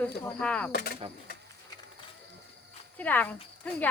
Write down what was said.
สุขภาพ ครับ ที่ดังถึง